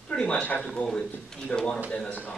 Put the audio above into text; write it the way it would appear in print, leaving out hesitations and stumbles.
Pretty much have to go with either one of them as a